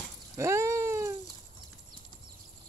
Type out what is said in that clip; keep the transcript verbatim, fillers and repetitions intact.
Ah.